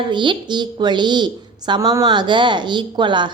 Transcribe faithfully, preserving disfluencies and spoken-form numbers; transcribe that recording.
It equally, சமமாக, ஈக்குவலாக.